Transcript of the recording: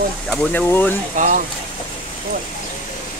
Cabun ya, Bun. Kong.